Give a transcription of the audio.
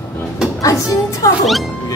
아, 진짜로.